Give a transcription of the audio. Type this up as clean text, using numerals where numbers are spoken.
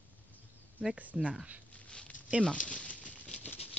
Wächst nach. Immer.